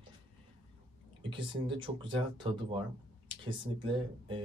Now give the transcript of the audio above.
İkisinin de çok güzel tadı var. Kesinlikle.